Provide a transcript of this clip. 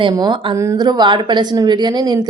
ఏమో అందరూ వాడి పడేసిన వీడియోని నేను.